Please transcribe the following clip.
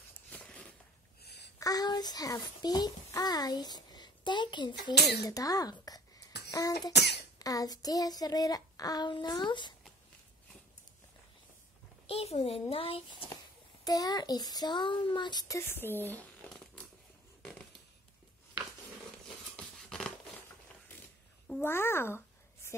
Owls have big eyes. They can see in the dark. And as this little owl knows, even at night, there is so much to see. Wow,